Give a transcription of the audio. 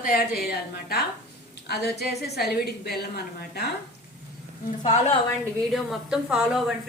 తయారు చేయాలన్నమాట. అది వచ్చేసి సలివిడికి బెల్లం అనమాట. ఫాలో అవ్వండి, వీడియో మొత్తం ఫాలో అవ్వండి.